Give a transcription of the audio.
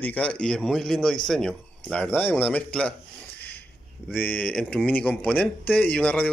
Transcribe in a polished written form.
Y es muy lindo diseño. La verdad es una mezcla entre un mini componente y una radio.